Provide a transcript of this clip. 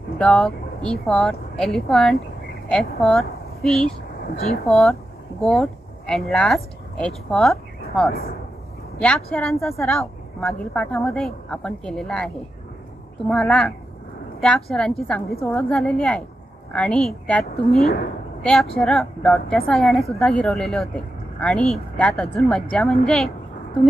Dog, E for elephant, F for fish, G for goat and last H for horse. या अक्षरांचा सराव मागील पाठामध्ये आपण केलेला आहे. तुम्हाला त्या अक्षरांची चांगलीच ओळख झालेली आहे आणि त्यात तुम्ही ते अक्षरं डॉटच्या साहाय्याने सुद्धा गिरवलेले होते आणि त्यात अजून मज्जा म्हणजे तुम्ही.